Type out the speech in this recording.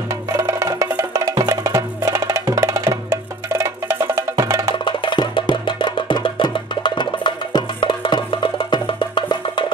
(no speech)